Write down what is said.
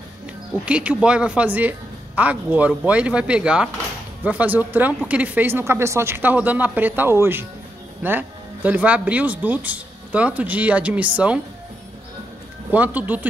O que que o boy vai fazer agora? O boy ele vai pegar, vai fazer o trampo que ele fez no cabeçote que tá rodando na preta hoje, né? Então ele vai abrir os dutos, tanto de admissão quanto o duto.